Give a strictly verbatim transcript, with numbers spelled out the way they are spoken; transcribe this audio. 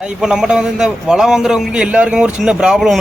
இப்போ நம்மகிட்ட வந்து இந்த வலை வாங்குறவங்களுக்கு எல்லாருக்குமே ஒரு சின்ன ப்ராப்ளம்.